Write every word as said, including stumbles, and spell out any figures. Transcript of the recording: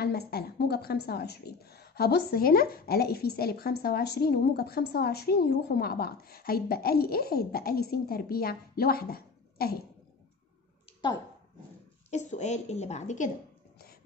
المسألة موجب خمسة وعشرين. هبص هنا الاقي فيه سالب خمسة وعشرين وموجب خمسة وعشرين يروحوا مع بعض، هيتبقى لي إيه؟ هيتبقى لي س تربيع لوحدها اهي. طيب السؤال اللي بعد كده.